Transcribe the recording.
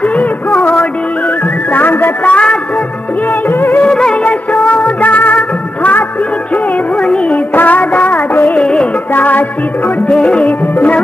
कोडी सांगताच येईल यशोदा, हाती घेऊनी झाला रे जाशी कुठे.